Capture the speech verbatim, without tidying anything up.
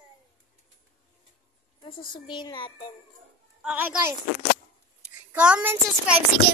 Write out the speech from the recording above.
Ano sasabihin natin? Okay, guys. Comment, subscribe. Sige.